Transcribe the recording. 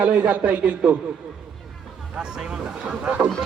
এই যাত্রায় কিন্তু।